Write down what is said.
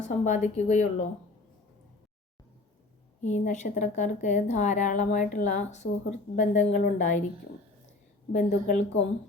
സമ്പാദിക്കുകയുള്ളൂ. ഈ നക്ഷത്രക്കാർക്ക് ധാരാളമായിട്ടുള്ള സുഹൃത്ത് ബന്ധങ്ങളുണ്ടായിരിക്കും. ബന്ധുക്കൾക്കും.